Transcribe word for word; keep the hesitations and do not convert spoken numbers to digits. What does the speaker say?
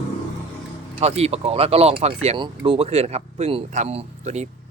เข้าที่ประกอบแล้วก็ลองฟังเสียงดูเมื่อคืนครับเพิ่งทำตัวนี้